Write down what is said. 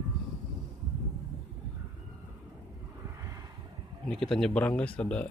Ini kita nyebrang guys, ada